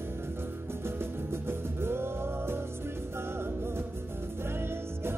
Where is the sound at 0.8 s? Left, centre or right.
Right.